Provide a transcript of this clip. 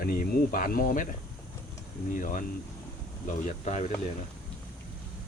อันนี้หมูบานหม้อเม็ดอ่ะ นี่ร้อน เรายัดใต้ไปได้เลยนะ